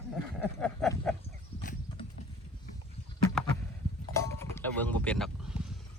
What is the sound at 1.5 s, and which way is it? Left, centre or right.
Clip-clop, centre.